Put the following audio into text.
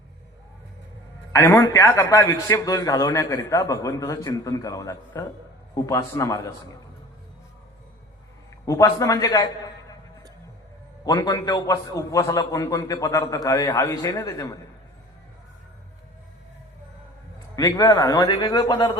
आणि म्हणून त्याकरता विक्षेप दोष घालवण्याकरिता भगवंताचं चिंतन करावं लागतं. उपासना मार्ग सांगितलं. उपासना म्हणजे काय? कोणकोणत्या उपवासाला कोणकोणते पदार्थ खावे हा विषय नाही त्याच्यामध्ये. वेगवेगळ्या भागामध्ये वेगवेगळे पदार्थ.